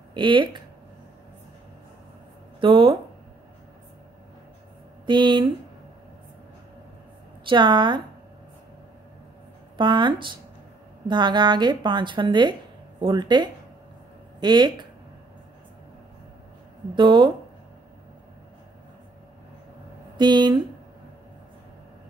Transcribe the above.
1 2 3 4 5, धागा आगे, 5 फंदे उल्टे, 1 2 3।